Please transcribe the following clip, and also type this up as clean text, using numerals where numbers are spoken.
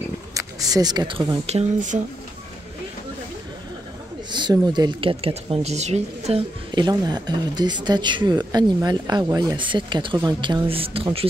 16,95 €. Ce modèle 4,98 €. Et là, on a des statues animales Hawaï à 7,95 €, 38.